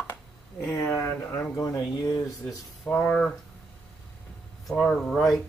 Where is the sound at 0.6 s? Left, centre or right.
Left.